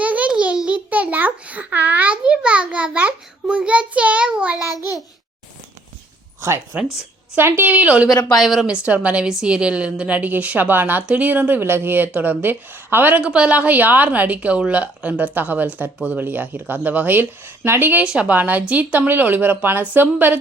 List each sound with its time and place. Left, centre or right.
0.0 s a sound: right
6.7 s a woman's voice: right
8.4 s a woman's voice: centre
8.6 s a woman's voice: centre
13.2 s a woman's voice: centre; by 18.0 s right
18.0 s a woman's voice: centre
18.3 s a woman's voice: right